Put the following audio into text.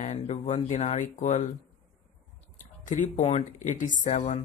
And 1 dinar equal 3.87.